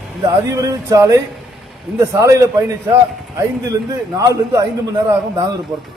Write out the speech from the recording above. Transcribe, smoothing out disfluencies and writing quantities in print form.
இந்த அதிவிரைவு சாலை, இந்த சாலையில பயணிச்சா 4லிருந்து 5 மணி நேரம் ஆகும் பெங்களூர் போறதுக்கு.